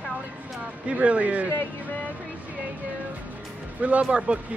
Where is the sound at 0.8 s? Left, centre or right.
Right.